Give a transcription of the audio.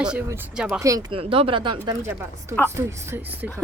Się dziaba. Piękne. Dobra, dam dziaba. Stój, stój, stój, stój.